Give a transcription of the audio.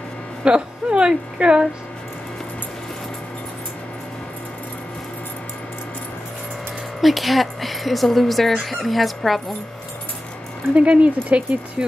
Oh my gosh. My cat is a loser and he has a problem. I think I need to take you to